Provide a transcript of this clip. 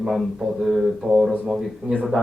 Mam po rozmowie nie zadałem.